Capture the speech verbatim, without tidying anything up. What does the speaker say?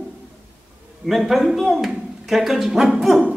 Même pas une bombe. Quelqu'un dit.